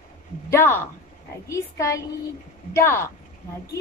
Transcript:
Da. Lagi sekali, da. Lagi.